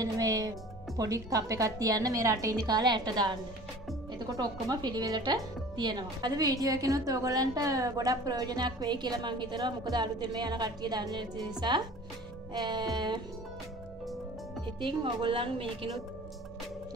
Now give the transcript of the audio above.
මේ පොඩි කප් එකක් තියන්න මේ රටඉඳි කාලා ඇට දාන්න. එතකොට ඔක්කොම පිළිවෙලට තියෙනවා. අද වීඩියෝ එකෙනුත් ඔයගොල්ලන්ට ගොඩක් ප්‍රයෝජනයක් වෙයි කියලා මං හිතනවා. මොකද අලුතෙන්ම යන කට්ටිය දන්නේ නැති නිසා. ඉතින් ඔයගොල්ලන් මේකෙනුත්.